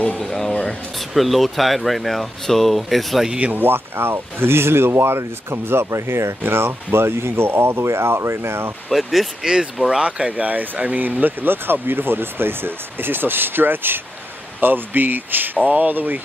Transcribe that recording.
Golden hour. Super low tide right now, so it's like you can walk out, because usually the water just comes up right here, you know, but you can go all the way out right now. But this is Boracay, guys. I mean, look how beautiful this place is. It's just a stretch of beach all the way.